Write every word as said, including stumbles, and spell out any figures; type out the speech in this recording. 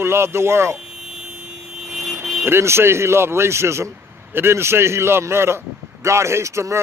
Loved the world. It didn't say he loved racism. It didn't say he loved murder. God hates to murder.